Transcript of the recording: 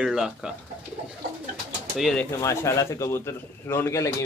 1.5 लाख का। तो ये देखें माशाल्लाह से कबूतर रौनकें लगी।